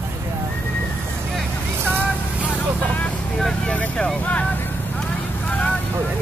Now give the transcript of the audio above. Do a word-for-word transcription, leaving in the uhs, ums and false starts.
Dia lagi yang kacau.